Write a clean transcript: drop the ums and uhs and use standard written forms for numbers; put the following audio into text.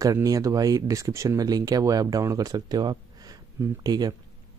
करनी है तो भाई डिस्क्रिप्शन में लिंक है, वो ऐप डाउनलोड कर सकते हो आप, ठीक है।